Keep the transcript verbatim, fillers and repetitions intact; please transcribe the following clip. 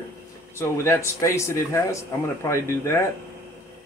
So with that space that it has, I'm gonna probably do that.